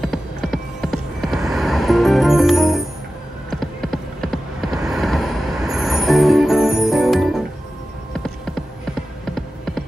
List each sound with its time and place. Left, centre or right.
0.0 s music: centre
3.4 s a sound: centre
9.2 s music: centre